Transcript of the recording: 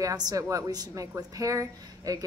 We asked it what we should make with pear. It